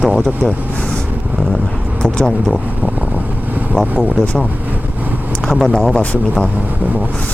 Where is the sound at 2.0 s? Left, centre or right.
Centre.